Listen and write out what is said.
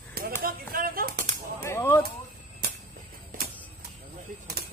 Out.